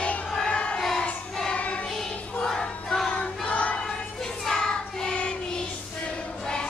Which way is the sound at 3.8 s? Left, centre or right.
Centre.